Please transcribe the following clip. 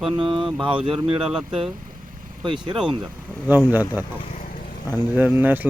पण भाव जर मिळाला तर पैसे राहून जातात. राहून जातात. हो. आणि जर नसला.